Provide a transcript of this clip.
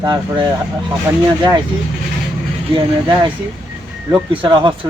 তারপরে হাঁপানিয়া দেখাইছি, ডিএমএ দেখাইছি, লক্ষ্মীছড়া হসপিটাল।